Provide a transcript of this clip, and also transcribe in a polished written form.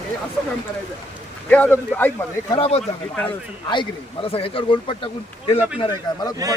हे असं काम करायचं आहे. हे आता तुझं ऐक माझं, हे खराबच झालं. ऐक रे, मला सांग, ह्याच्यावर गोलपट टाकून हे लपणार आहे काय मला तू?